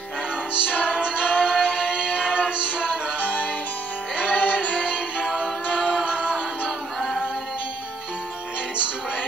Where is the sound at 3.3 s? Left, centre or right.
Left.